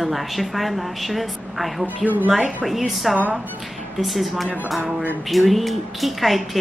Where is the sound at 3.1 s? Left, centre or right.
Right.